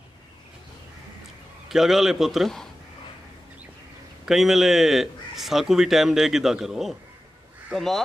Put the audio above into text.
کیا ڳالھ ہے پتر؟ کہیں ویلے ساکوں وی ٹائم ݙے گھدا کرو۔ کمال۔